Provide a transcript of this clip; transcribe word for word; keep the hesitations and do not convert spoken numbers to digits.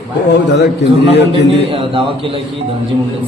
हो दादा, केंद्रीय केंद्रीय दावा केला की धनंजय मुंडे.